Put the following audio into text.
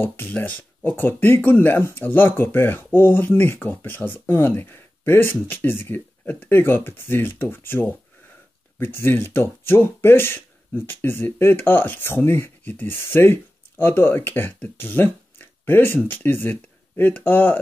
Otlel. Oko díí góne' aláahgo bee óhólníihgo bił haz'áanii béésh ntł'izhgi át'éego bidziil doo, jó. Bidziil doo, jó béésh ntł'izhii éí t'áá ałtsoní yidiiséí, áádóó ak'ehdidlį́. Béésh ntł'izhii éí t'áá